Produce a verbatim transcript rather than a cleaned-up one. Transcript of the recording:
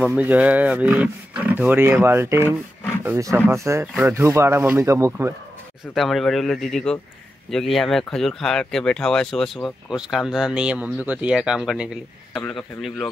Mummy जो है अभी धो रही है बाल्टी, अभी सफा से पूरा धूप आ रहा है मम्मी का मुख में। देख सकते हैं हमारी बड़ी वाली दीदी को, जो कि यहाँ में खजूर खा के बैठा हुआ है सुबह सुबह, कुछ काम धंधा नहीं है, मम्मी को दिया है काम करने के लिए। हम लोग का फैमिली ब्लॉग।